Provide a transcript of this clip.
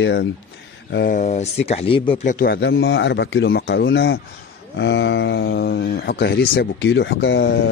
ستيك حليب، بلاتو عظم، 4 كيلو مقارونه، حكه هريسه بو كيلو، حكه.